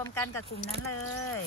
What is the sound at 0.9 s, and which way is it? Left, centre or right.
Speech, left.